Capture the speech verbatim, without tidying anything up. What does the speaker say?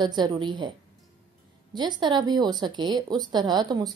ज़रूरी है। जिस तरह भी हो सके उस तरह तुम।